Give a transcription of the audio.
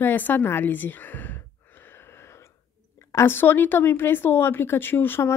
Essa análise. A Sony também prestou um aplicativo chamado